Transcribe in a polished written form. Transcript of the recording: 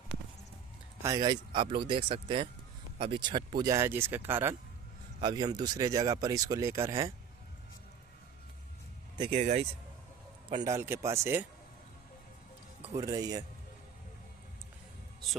Hi guys, आप लोग देख सकते हैं अभी छठ पूजा है, जिसके कारण अभी हम दूसरे जगह पर इसको लेकर हैं। देखिए गाइस, पंडाल के पास ये घूर रही है।